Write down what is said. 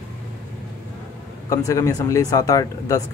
कम से कम ये समझ लीजिए 7, 8, 10।